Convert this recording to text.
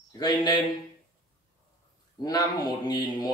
Gây nên. Năm